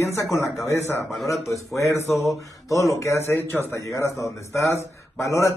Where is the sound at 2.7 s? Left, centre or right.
Left.